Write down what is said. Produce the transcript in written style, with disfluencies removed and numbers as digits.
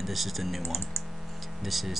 And this is the new one. This is